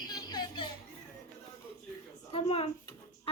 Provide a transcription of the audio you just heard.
Tamam.